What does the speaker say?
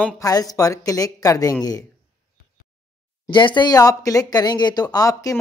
Files पर click कर देंगे। जैसे ही आप क्लिक करेंगे तो आपके